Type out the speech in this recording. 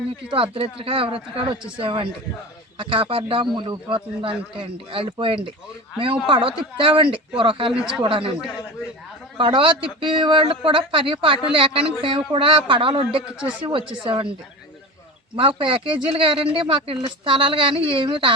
నీటితో అర్ధరాత్రిగా ఎవరిత్రిగా వచ్చేసామండి. ఆ కాపర్ డ్యామ్ మునిగిపోతుందంటే అండి వెళ్ళిపోయండి. మేము పడవ తిప్పుతామండి పూర్వకాలం నుంచి కూడానండి. పడవ తిప్పే వాళ్ళు కూడా పని పాటు లేక మేము కూడా పడవలు ఒడ్డెక్కిచ్చేసి వచ్చేసామండి. మాకు ప్యాకేజీలు కానండి, మాకు ఇళ్ళ స్థలాలు కానీ ఏమీ.